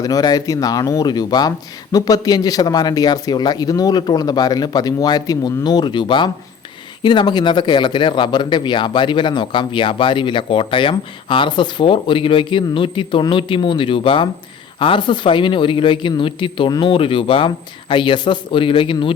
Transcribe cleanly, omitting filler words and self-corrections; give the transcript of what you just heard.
11,400 രൂപ. 35% DRC ഉള്ള 200 litre കൊള്ളുന്ന ബാരലിന് 13,300 രൂപ. ഇനി നമുക്ക് ഇന്നത്തെ കേരളത്തിലെ റബ്ബറിന്റെ വ്യാപാരി വില നോക്കാം. വ്യാപാരി വില കോട്ടയം RSS 4 ഒരു കിലോയ്ക്ക് 193 രൂപ. RSS 5-ന് ഒരു കിലോയ്ക്ക് 190 രൂപ. ISS ഒരു കിലോയ്ക്ക്.